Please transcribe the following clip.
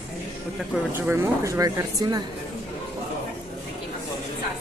Вот такой вот живой мох и живая картина.